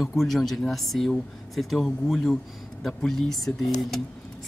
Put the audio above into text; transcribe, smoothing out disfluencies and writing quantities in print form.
Orgulho de onde ele nasceu, se ele tem orgulho da polícia dele.